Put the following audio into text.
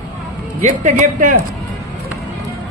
Gift gift.